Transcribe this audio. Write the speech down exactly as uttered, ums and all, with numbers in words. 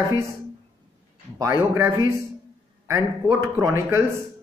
Biographies and court chronicles.